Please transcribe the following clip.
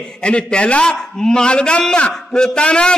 એની પહેલા માલગામમાં પોતાના